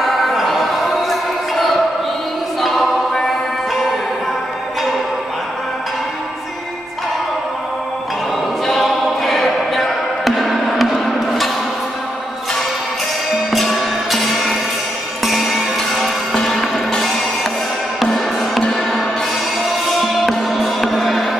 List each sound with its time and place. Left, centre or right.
0.0 s music: centre
2.6 s choir: centre
8.6 s music: centre
13.5 s music: centre
16.4 s music: centre
18.1 s music: centre
20.0 s music: centre